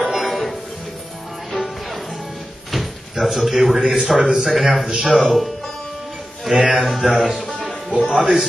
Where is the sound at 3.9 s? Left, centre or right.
Centre.